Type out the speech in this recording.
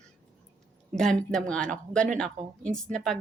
Gamit ng mga anak ko. Ganun ako. Instead na pag